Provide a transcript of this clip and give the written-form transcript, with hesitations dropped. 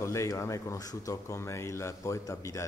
Lei oramai è conosciuto come il poeta bidello.